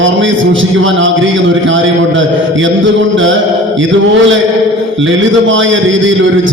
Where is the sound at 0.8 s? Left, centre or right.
Right.